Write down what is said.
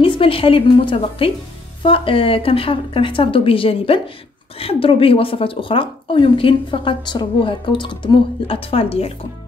بالنسبة للحليب المتبقي فكنحتفظوا به جانبا، نحضروا به وصفات أخرى، أو يمكن فقط تشربوه هكا وتقدموه للأطفال ديالكم.